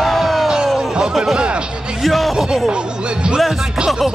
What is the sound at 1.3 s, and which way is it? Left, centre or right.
Music, right.